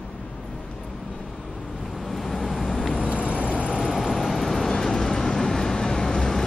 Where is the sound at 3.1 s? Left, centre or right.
Right.